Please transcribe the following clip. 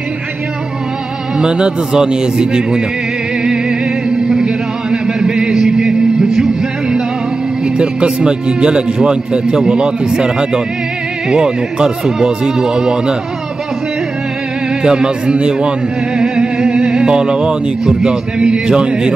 Me nedizanî Êzîdî bûne. ئیتر قسمێکی gelek ji wan ketiye welatê Serhedan, Wan û Qers û Bazîd û ewane ke mezinê wan palewanî Kurdan Cangîr.